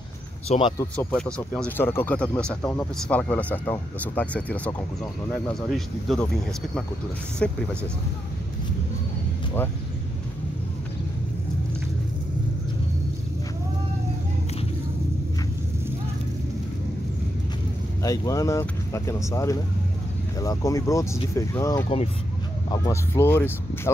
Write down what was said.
Sou matuto, sou poeta, sou peão, história que eu canto é do meu sertão. Não precisa falar que eu é sertão. Meu sotaque você tira sua conclusão. Não nego minhas origens de Dodovim. Respeito minha cultura, sempre vai ser assim. Olha. A iguana, pra quem não sabe, né? Ela come brotos de feijão, come algumas flores. Ela